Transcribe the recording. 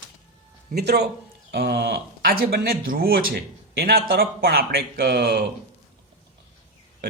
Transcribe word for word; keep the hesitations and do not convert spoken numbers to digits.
મિત્રો, અ, આ જે બંને ધ્રુવો છે એના તરફ પણ આપણે એક અ,